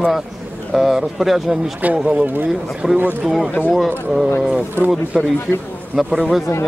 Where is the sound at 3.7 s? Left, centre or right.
Centre.